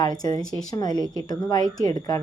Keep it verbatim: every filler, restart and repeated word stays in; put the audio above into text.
താളിച്ചതിന് ശേഷം അതിലേക്ക് ഇട്ടൊന്ന് വഴറ്റിയെടുക്കുകയാണ്.